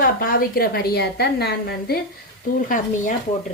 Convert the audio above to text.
பாவிக்கிறபடியாக தான் நான் வந்து தூள் கம்மியாக போட்டு.